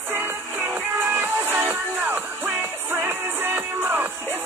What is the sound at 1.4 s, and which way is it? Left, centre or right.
Music, right.